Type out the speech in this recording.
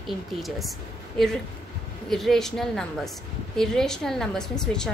integers. Irrational numbers. Irrational numbers means which are